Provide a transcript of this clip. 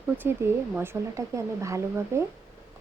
কুচি দিয়ে মশলাটাকে আমি ভালোভাবে।